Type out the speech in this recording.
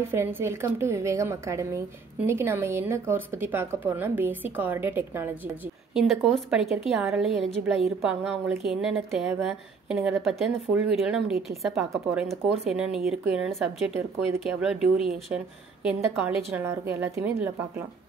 Friends, welcome to Vivegam Academy. இன்றைக்கி நம்ம என்ன கோர்ஸ் பற்றி பார்க்க போகிறோம்னா பேசிக் ஆடியோ டெக்னாலஜி. இந்த கோர்ஸ் படிக்கிறதுக்கு யாரெல்லாம் எலிஜிபிளாக இருப்பாங்க, அவங்களுக்கு என்னென்ன தேவை என்னங்கிறத பற்றி அந்த ஃபுல் வீடியோவில் நம்ம டீட்டெயில்ஸாக பார்க்க போகிறோம். இந்த கோர்ஸ் என்னென்ன இருக்குது, என்னென்ன சப்ஜெக்ட் இருக்கும், இதுக்கு எவ்வளோ டியூரேஷன், எந்த காலேஜ் நல்லாயிருக்கும், எல்லாத்தையுமே இதில் பார்க்கலாம்.